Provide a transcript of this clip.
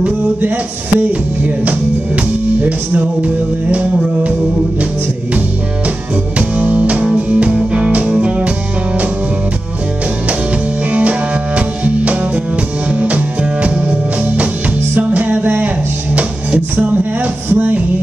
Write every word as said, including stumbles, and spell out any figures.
Road that's fake, there's no willing road to take. Some have ash and some have flame.